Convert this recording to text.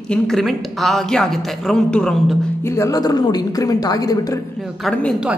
Increment ಆಗೇ ಆಗುತ್ತೆ round to round. ಇಲ್ಲಿ ಎಲ್ಲದರಲ್ಲೂ ನೋಡಿ ಇನ್ಕ್ರಿಮೆಂಟ್ ಆಗಿದೆ ಬಿಟ್ಟರೆ ಕಡಿಮೆ ಅಂತೂ.